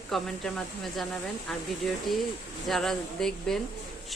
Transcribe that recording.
কমেন্টের মাধ্যমে জানাবেন। আর ভিডিওটি যারা দেখবেন।